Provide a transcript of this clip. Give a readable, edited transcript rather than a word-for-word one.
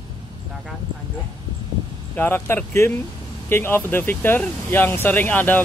Silakan lanjut. Karakter game King of the Fighter yang sering Anda